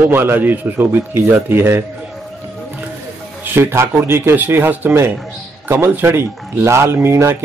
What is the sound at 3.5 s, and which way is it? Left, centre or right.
A man's voice, right.